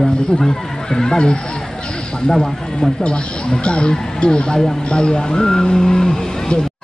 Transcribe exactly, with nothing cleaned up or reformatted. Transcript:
Yang dituju kembali Pandawa mencoba mencari dibayang-bayangi.